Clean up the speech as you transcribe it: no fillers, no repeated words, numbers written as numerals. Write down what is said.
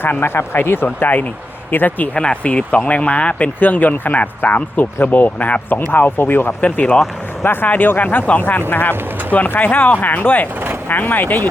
คันนะครับ ใครที่สนใจนี่อิซากิขนาด 42 แรงม้า เป็นเครื่องยนต์ขนาด 3 สูบเทอร์โบนะครับ2เพลา 4 wheel ขับเคลื่อน4ล้อ ราคาเดียวกันทั้ง 2 คันนะครับ ส่วนใครถ้าเอาหางด้วย หางใหม่จะอยู่